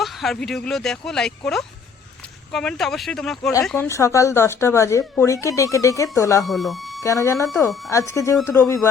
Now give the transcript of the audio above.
আর ভিডিওগুলো দেখো, লাইক করো, কমেন্ট তো অবশ্যই তোমরা করবে। এখন সকাল 10টা বাজে। পরীকে ডেকে ডেকে তোলা হলো। কেন জানো তো, আজকে যেহেতু রবিবার।